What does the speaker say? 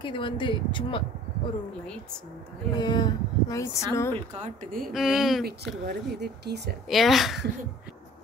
இது வந்து சும்மா ஒரு lights. Lights. Sample காட்டுது, பிக்சர் வருது. இது டீசர். Yeah.